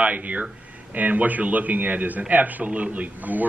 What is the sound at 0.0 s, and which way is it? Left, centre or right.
A man's voice, right.